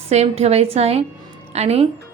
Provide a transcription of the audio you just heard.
Same ठेवायचं आहे आणि.